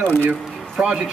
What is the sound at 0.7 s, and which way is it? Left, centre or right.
Speech, centre.